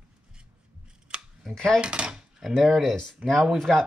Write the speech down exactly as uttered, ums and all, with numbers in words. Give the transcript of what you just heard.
Okay, and there it is. Now we've got